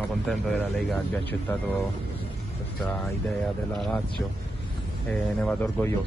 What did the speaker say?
Contento che la Lega abbia accettato questa idea della Lazio e ne vado orgoglioso.